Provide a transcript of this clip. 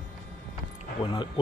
When